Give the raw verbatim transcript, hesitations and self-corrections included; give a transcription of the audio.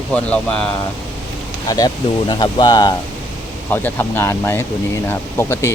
ทุกคนเรามา adapt ดูนะครับว่า เขาจะทำงานไหมตัวนี้นะครับ ปกติ